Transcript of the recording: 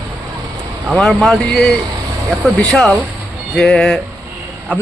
আমার মালটি এত বিশাল যে।